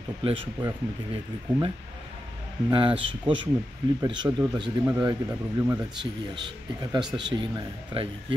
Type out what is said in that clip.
Το πλαίσιο που έχουμε και διεκδικούμε, να σηκώσουμε πολύ περισσότερο τα ζητήματα και τα προβλήματα της υγείας. Η κατάσταση είναι τραγική.